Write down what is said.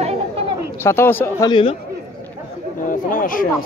شحال عطاو خلينا؟ 12.